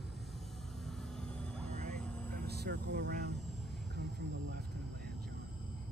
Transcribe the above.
All right, got to circle around, come from the left and land, John.